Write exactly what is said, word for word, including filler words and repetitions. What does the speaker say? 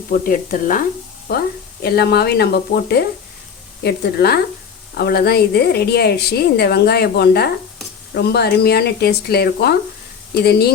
போட்டு எடுத்துடலாம். இப்போ எல்லா மாவையும் நம்ம போட்டு எடுத்துடலாம். அவ்வளோதான், இது ரெடி ஆயிடுச்சு. இந்த வெங்காய போண்டா ரொம்ப அருமையான டேஸ்ட்டில் இருக்கும். இதை நீங்கள்.